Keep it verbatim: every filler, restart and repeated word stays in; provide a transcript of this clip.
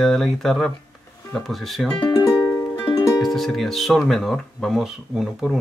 De la guitarra, la posición. Este sería sol menor, vamos uno por uno.